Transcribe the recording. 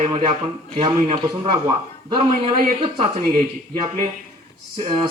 आपण या महिन्यापासून राबवा. दर महिन्याला एकच चाचणी घ्यायची. ही आपले.